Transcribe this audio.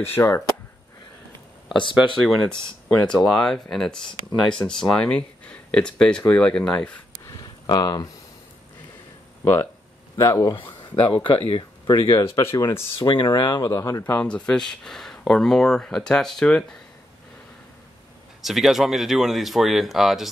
Sharp, especially when it's alive and it's nice and slimy. It's basically like a knife. But that will cut you pretty good, especially when it's swinging around with 100 pounds of fish or more attached to it. So if you guys want me to do one of these for you, just